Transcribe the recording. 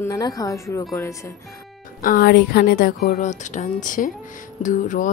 দানা খাওয়া শুরু করেছে। আর এখানে দেখো রথ টানছে, রথ।